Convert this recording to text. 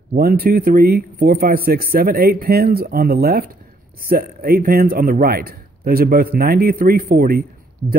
1, 2, 3, 4, 5, 6, 7, 8 pins on the left, 8 pins on the right. Those are both 9340